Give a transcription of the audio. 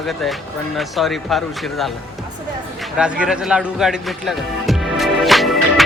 स्वागत आहे, पण सॉरी, फार उशीर झाला. राजगिराचा लाडू गाडीत भेटला का?